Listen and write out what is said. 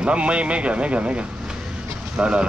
咱免起来，免起来，免起来，来来来。